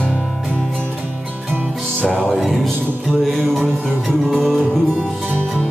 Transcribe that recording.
Sally used to play with her hula hoops.